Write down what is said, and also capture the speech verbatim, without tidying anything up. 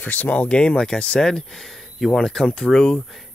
For small game, like I said, you wanna come through.